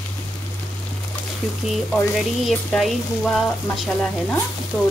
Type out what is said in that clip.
क्योंकि ऑलरेडी ये फ्राई हुआ मसाला है ना, तो।